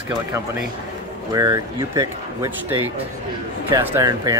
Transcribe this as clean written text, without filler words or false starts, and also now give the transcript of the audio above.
Skillet Company, where you pick which state cast iron pan.